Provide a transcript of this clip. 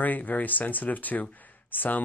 Very, very sensitive to some.